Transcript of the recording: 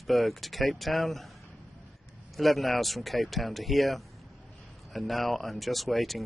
To Cape Town, 11 hours from Cape Town to here, and now I'm just waiting.